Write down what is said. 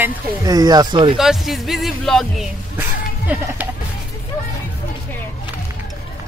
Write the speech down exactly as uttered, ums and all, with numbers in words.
Went home. Hey, yeah, sorry. Because she's busy vlogging.